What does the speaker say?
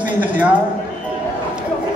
20 jaar.